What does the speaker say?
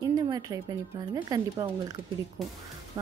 இந்த மாதிரி ட்ரை பண்ணி பாருங்கள், கண்டிப்பாக உங்களுக்கு பிடிக்கும்.